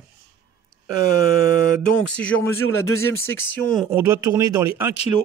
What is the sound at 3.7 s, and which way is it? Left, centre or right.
A man's voice, centre.